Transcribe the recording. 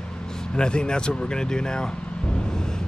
And I think that's what we're gonna do now.